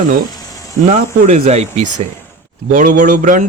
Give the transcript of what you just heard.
না পড়ে যায় পিছে। বড় বড় ব্র্যান্ড।